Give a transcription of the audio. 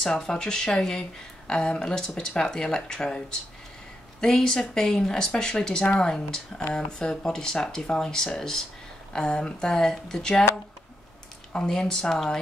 I'll just show you a little bit about the electrodes. These have been especially designed for Bodysat devices. They're the gel on the inside.